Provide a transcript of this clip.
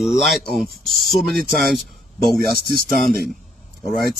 Lied on so many times, but we are still standing. All right.